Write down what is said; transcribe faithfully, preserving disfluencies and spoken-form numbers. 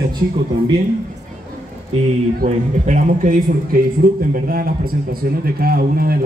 Chico también. Y pues esperamos que, disfr- que disfruten, ¿verdad?, las presentaciones de cada una de las.